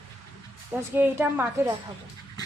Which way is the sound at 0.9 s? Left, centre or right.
Centre.